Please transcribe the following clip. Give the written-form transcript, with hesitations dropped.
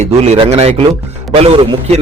దూలి రంగనాయకులు, పలువురు ముఖ్య